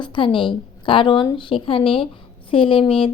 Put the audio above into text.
নেই, কারণ সেখানে ছেলে মেয়ে।